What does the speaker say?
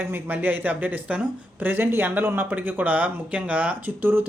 మీకు మళ్ళీ అయితే అప్డేట్ ఇస్తాను. ప్రజెంట్ ఎండలు ఉన్నప్పటికీ కూడా ముఖ్యంగా చిత్తూరు,